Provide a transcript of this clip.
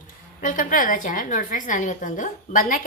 Welcome to other channel. ನೋಡಿ friends, ನಾನು ಇವತ್ತೊಂದು ಬದನೆಕಾಯಿ.